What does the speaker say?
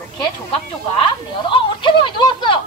이렇게 조각조각 내어서, 우리 태범이 누웠어요.